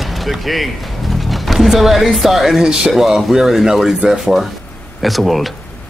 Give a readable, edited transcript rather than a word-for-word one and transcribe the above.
The king. He's already starting his shit. Well, we already know what he's there for. Ethelwald.